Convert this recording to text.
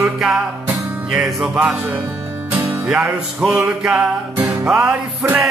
Hulka nie zobaczę, ja już Hulka ani.